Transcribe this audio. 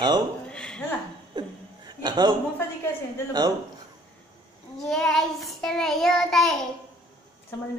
अब? है ना? ये मौसा जी कैसे हैं? चलो। अब? ये ऐसे नहीं होता है। समझ।